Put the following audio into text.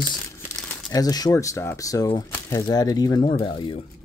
As a shortstop, so has added even more value.